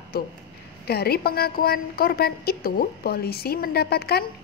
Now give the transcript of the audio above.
Dari pengakuan korban itu, polisi mendapatkan